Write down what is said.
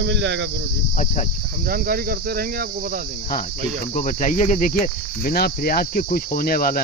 मिल जाएगा गुरुजी। अच्छा अच्छा, हम जानकारी करते रहेंगे, आपको बता देंगे। हाँ ठीक, हमको बताइए कि देखिए बिना प्रयास के कुछ होने वाला।